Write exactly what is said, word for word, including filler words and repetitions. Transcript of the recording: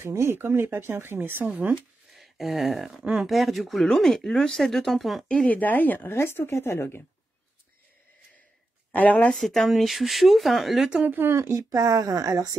Et comme les papiers imprimés s'en vont, euh, on perd du coup le lot, mais le set de tampons et les dies restent au catalogue. Alors là, c'est un de mes chouchous. Enfin, le tampon, il part. Alors, c'est